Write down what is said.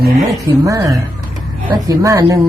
นี่มันสิมา 1